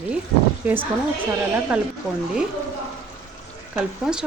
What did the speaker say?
వేసుకొని ఒకసారి అలా కలుపుకోండి. కలుపుకొని.